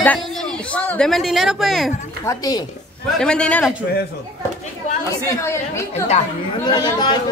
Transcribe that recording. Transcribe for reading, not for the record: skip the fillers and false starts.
Deme el dinero, pues. Pati. Deme el dinero. Así. Está.